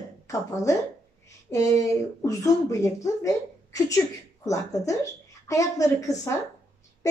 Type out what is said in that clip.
Kafalı, uzun bıyıklı ve küçük kulaklıdır. Ayakları kısa.